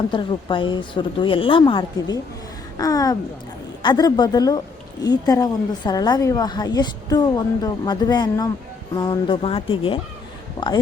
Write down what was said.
ರೂಪಾಯಿ ಸುರಿದು ಎಲ್ಲ ಮಾಡ್ತೀವಿ. ಅದರ ಬದಲು ಈ ಥರ ಒಂದು ಸರಳ ವಿವಾಹ ಎಷ್ಟು ಒಂದು ಮದುವೆ ಅನ್ನೋ ಒಂದು ಮಾತಿಗೆ.